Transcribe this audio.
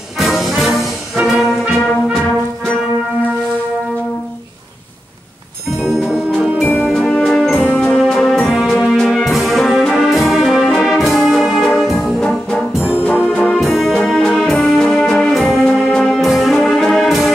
(no speech)